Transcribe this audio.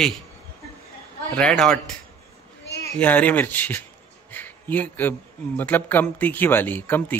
Red hot, ये हरी मिर्ची, ये मतलब कम तीखी वाली, कम तीखी।